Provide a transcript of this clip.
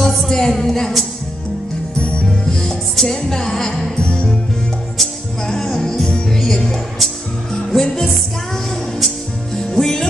Stand now. Stand by. There you go. When the sky we look.